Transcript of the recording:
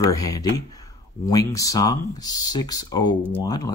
Handy. Wing Sung 601.